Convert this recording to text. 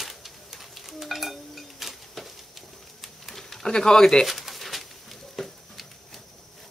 あるちゃん顔上げて。